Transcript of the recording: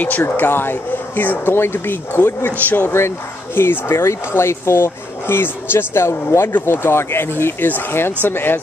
Guy. He's going to be good with children. He's very playful. He's just a wonderful dog, and he is handsome as